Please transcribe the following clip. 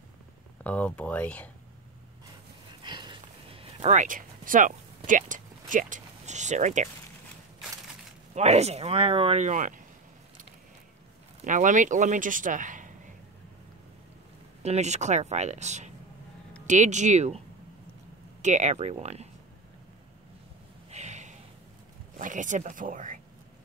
Oh boy. Alright, so, Jet, just sit right there. What is it? What do you want? Now let me just clarify this. Did you get everyone? Like I said before,